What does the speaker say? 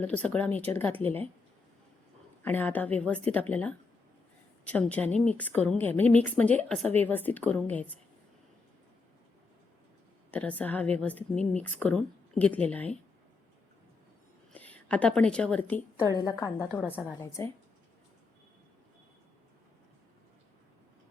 तो सगळा मी याच्यात घातलेला आहे. आणि आता व्यवस्थित आपल्याला चमच्याने मिक्स करून घ्याय, म्हणजे मिक्स म्हणजे असं व्यवस्थित करून घ्यायचं आहे. तर असा हा व्यवस्थित मी मिक्स करून घेतलेला आहे. आता आपण याच्यावरती तळलेला कांदा थोडासा घालायचा आहे.